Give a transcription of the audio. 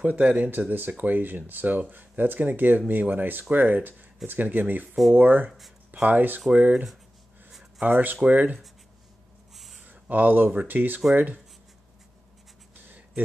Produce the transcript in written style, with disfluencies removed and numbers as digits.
Put that into this equation. So that's going to give me, when I square it, it's going to give me 4 pi squared r squared all over t squared.